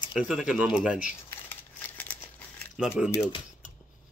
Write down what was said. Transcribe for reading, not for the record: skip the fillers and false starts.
It's like a normal ranch. Not buttermilk.